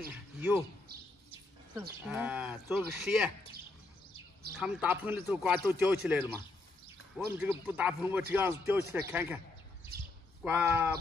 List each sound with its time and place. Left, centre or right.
0.4 s speech: centre
1.8 s speech: centre
4.6 s a man's voice: centre
7.3 s a man's voice: centre
9.9 s chirp: right
10.4 s a man's voice: centre